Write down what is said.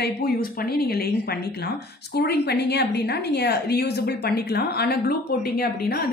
டைப்பும் use பண்ணி நீங்கள் laying பண்ணிக்கலாம். ஸ்க்ரூரிங் பண்ணீங்க அப்படின்னா நீங்கள் ரீயூசபிள் பண்ணிக்கலாம். ஆனால் க்ளூ போட்டிங்க அப்படின்னா அது